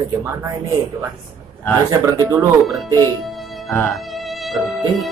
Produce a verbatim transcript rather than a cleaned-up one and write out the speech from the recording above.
Gimana ini gitu kan. Ah. Akhirnya saya berhenti dulu, berhenti. Ah. Berhenti.